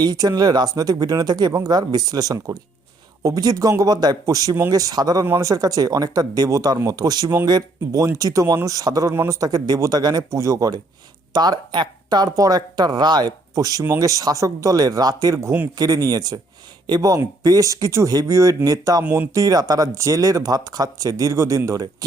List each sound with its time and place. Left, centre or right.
0.0 s speech: right
8.0 s speech: right
9.1 s a man's voice: right
9.6 s speech: right
10.3 s speech: right
11.3 s speech: right
13.6 s speech: right
17.4 s speech: right